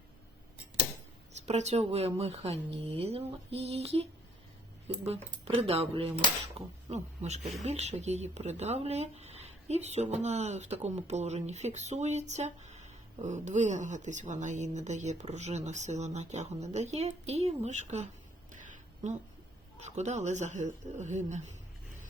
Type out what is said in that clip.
Спрацьовує механізм і її якби придавлює мишку. Ну, мишка ж більше, її придавлює, і все, вона в такому положенні фіксується. Двигатись вона їй не дає, пружина сила натягу не дає, і мишка, ну, шкода, але загине.